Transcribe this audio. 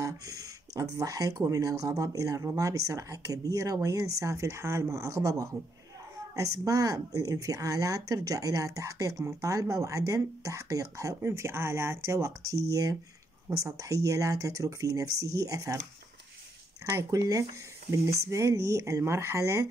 الضحك، ومن الغضب إلى الرضا بسرعة كبيرة، وينسى في الحال ما أغضبه. أسباب الانفعالات ترجع إلى تحقيق مطالبة وعدم تحقيقها، وانفعالاته وقتية وسطحية لا تترك في نفسه أثر. هاي كله بالنسبة للمرحلة.